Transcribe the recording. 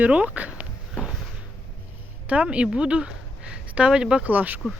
Огірок. Там і буду ставити баклажку.